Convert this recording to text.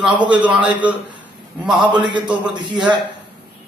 चुनावों के दौरान एक महाबली के तौर पर दिखी है।